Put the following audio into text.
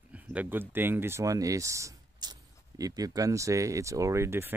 The good thing, this one is, if you can say, it's already